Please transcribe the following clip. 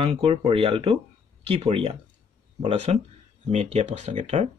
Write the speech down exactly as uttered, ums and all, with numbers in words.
হিমাংকুৰ পৰিয়ালটো কি পৰিয়াল? ব'লাচোন, আমি এতিয়া প্ৰশ্নকেইটাৰ।